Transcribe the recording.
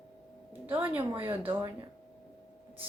Доню моя доню.